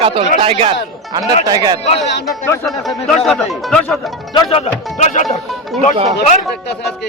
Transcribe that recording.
কাতল tiger, under tiger. 10,000, 10,000, 10,000, 10,000, 10,000, 10,000। দেখতেছেন আজকে।